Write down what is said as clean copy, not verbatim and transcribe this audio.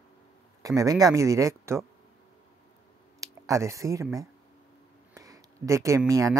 Que me venga a mí directo a decirme de que mi